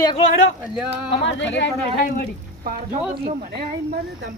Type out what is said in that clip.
એકલો હેડો. અમાર જગ્યાએ બેઠા વળી. જો મને આઈને મને.